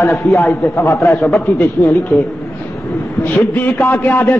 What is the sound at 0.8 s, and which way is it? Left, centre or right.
Speech, left.